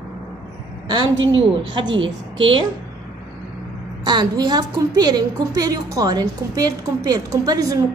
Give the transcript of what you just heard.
And new، الحديث، okay. And we have comparing، compare يقارن، compared، compared، comparison.